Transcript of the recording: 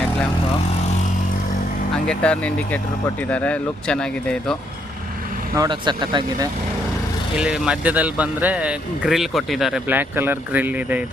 Lamp ಹಂಗೆ turn indicator ಕೊಟ್ಟಿದ್ದಾರೆ. Look ಚೆನ್ನಾಗಿದೆ ಇದು, ನೋಡೋಕೆ ಸಖತ್ತಾಗಿದೆ. ಇಲ್ಲಿ ಮಧ್ಯದಲ್ಲಿ ಬಂದರೆ ಗ್ರಿಲ್ ಕೊಟ್ಟಿದ್ದಾರೆ, black colour grill ಇದೆ ಇದು.